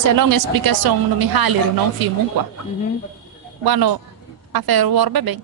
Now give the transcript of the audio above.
Selon explication no mi haaliri noon fii mum quoi. Wano affaire worɓe ɓen.